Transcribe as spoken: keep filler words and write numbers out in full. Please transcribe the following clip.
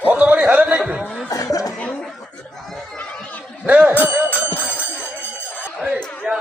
অত বাড়ি হেলে নাকি নে।